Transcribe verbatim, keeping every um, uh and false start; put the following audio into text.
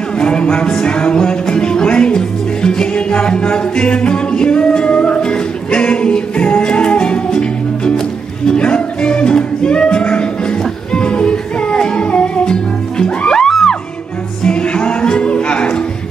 All my time would be wasted. Ain't got nothing on you, baby. Nothing on you, baby. They might say hi. Hi.